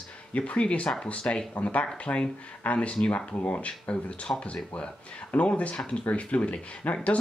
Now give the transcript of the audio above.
Your previous app will stay on the back plane and this new app will launch over the top, as it were. And all of this happens very fluidly. Now, it doesn't